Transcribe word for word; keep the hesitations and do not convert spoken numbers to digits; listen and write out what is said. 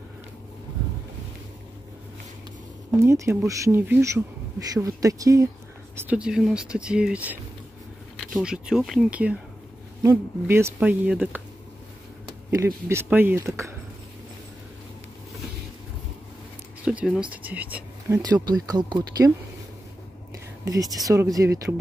Нет, я больше не вижу. Еще вот такие сто девяносто девять. Тоже тепленькие, но без пайеток. Или без пайеток. сто девяносто девять. А теплые колготки двести сорок девять рублей.